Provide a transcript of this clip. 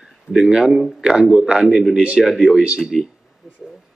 Dengan keanggotaan Indonesia di OECD.